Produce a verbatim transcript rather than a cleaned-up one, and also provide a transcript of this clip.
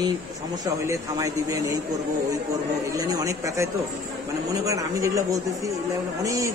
সমস্যা হইলে থামাই দিবেন, এই করব ওই করব, এগুলা নিয়ে অনেক পেঁচায় তো। মানে মনে করেন আমি যেগুলো বলতেছি এগুলো অনেক।